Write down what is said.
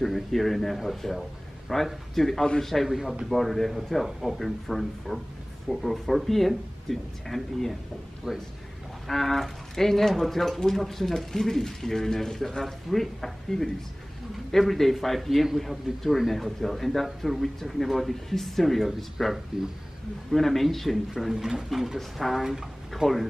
Here in a hotel, right? To the other side, we have the bar of the hotel, open from 4 p.m. to 10 p.m. Please. In a hotel, we have some activities here in a hotel, three activities. Every day, 5 p.m., we have the tour in a hotel, and that tour we're talking about the history of this property. We're gonna mention from the Incas time, colonial.